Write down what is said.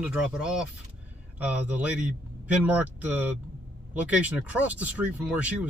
To drop it off. The lady pin marked the location across the street from where she was.